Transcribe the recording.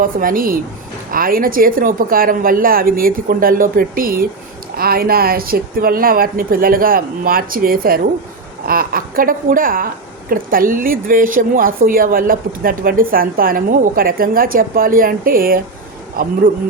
కోసమని ఆయన చేసిన ఉపకారం వల్ల అవి నేతి కుండల్లో పెట్టి ఆయన శక్తి వలన వాటిని పిల్లలుగా మార్చి వేశారు. అక్కడ కూడా ఇక్కడ తల్లి ద్వేషము అసూయ వల్ల పుట్టినటువంటి సంతానము. ఒక రకంగా చెప్పాలి అంటే.